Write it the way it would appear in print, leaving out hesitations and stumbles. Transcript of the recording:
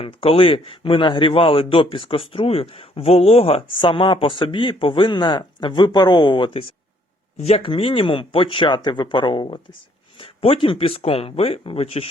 Коли ми нагрівали до піскострую, волога сама по собі повинна випаровуватись. Як мінімум почати випаровуватись. Потім піском ви вичищаєте.